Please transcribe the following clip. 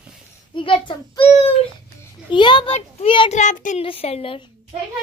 We got some food. Yeah, but we are trapped in the cellar.